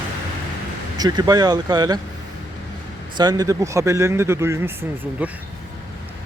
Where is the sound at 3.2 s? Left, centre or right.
Centre.